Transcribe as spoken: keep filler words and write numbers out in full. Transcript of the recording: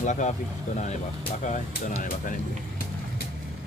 Lock off it, turn on it back. Lock off it, turn on it back, and it blow.